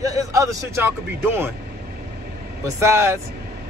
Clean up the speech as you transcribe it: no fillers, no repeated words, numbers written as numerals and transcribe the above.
There's other shit y'all could be doing besides